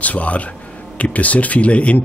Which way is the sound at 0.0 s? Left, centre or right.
Left.